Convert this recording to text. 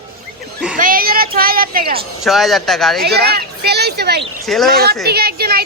ভাই, এই জোড়া 6000 টাকা। 6000 টাকা। আর এই জোড়া? সেল হইছে ভাই। Sale হয়ে গেছে? থেকে একজন।